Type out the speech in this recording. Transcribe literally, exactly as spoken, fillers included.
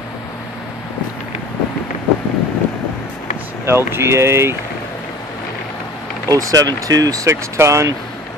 L G A oh seven two six ton.